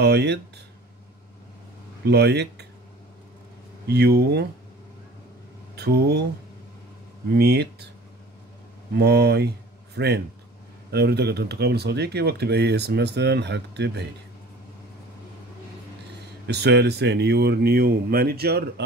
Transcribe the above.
I'd like you to meet my friend. أنا أريدك أن تقابل صديقي، واكتب أي اسم، مثلا هكتب هاني. السؤال الثاني: your new manager.